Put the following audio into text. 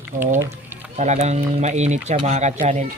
Oo, talagang mainit siya mga ka-channel.